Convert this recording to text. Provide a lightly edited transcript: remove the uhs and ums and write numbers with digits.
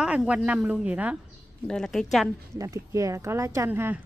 Ăn quanh năm luôn vậy đó. Đây là cây chanh, làm thịt gà là có lá chanh ha.